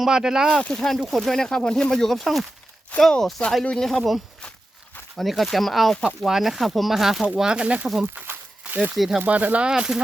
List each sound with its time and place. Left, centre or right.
0.0 s speech: centre
0.7 s speech: centre
5.1 s speech: centre
7.3 s speech: centre
8.7 s speech: right
9.0 s speech: centre
9.2 s speech: right
9.6 s speech: centre